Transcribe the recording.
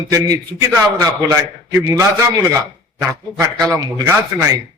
त्यांनी चुकीचा दाखवलाय की मुलाचा मुलगा धाकू खाटकाला मुलगाच नाही.